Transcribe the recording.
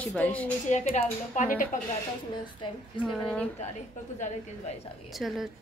बारिश। नीचे जाके डाल दो, पानी टपक रहा था उसमें उस टाइम, इसलिए मैंने नहीं उतारे, पर कुछ ज़्यादा तेज बारिश आ गई। चलो।